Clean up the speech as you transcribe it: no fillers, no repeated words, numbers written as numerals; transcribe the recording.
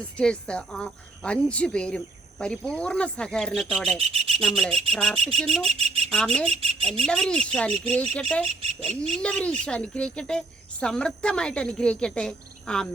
Sisters ആ 5 പേരും പരിപൂർണ സഹകരണത്തോടെ നമ്മൾ പ്രാർത്ഥിക്കുന്നു. ആമേൻ. എല്ലാവരും ഈശോ അനുഗ്രഹിക്കട്ടെ. എല്ലാവരും ഈശോ അനുഗ്രഹിക്കട്ടെ. സമൃദ്ധമായിട്ട് അനുഗ്രഹിക്കട്ടെ. ആമേൻ.